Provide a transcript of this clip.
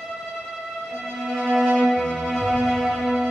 (no speech)